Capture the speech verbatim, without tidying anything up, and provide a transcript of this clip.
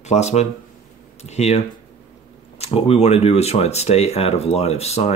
Plasman here. What we want to do is try and stay out of line of sight.